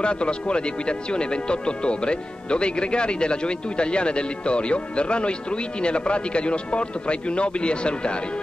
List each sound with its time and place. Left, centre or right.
0.0 s speech: left